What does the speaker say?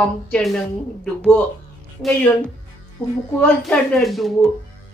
Siya ng dugo. Ngayon, kumukuha siya ng dugo.